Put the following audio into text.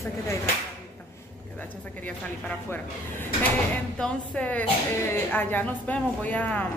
Se quedé ahí trancadita, que Dacha se quería salir para afuera. Entonces, allá nos vemos. Voy a